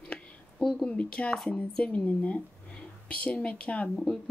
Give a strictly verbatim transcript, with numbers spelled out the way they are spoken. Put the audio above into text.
Uygun bir kasenin zeminine pişirme kağıdını uygun